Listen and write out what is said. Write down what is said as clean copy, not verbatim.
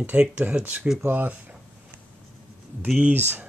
Take the hood scoop off. These